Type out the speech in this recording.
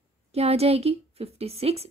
क्या आ जाएगी? 56।